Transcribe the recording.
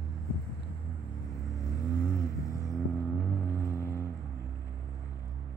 (no speech)